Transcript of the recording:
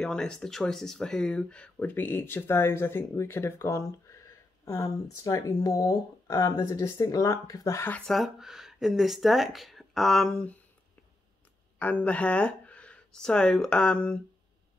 Honest, the choices for who would be each of those. I think we could have gone slightly more. There's a distinct lack of the Hatter in this deck, and the hare. So